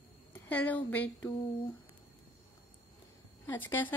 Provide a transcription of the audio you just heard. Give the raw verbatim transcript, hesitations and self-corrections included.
Hello बेटू, आज कैसा।